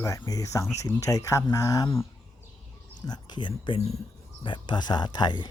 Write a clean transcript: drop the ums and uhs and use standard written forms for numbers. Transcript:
ด้วยมีสังสินชัยข้ามน้ำ นะเขียนเป็น แบบภาษาไทย